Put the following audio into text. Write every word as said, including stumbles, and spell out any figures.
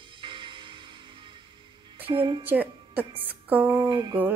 ខ្ញុំចាក់ទឹកស្ករ Gold។